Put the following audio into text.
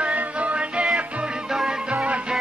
Dhone kush do.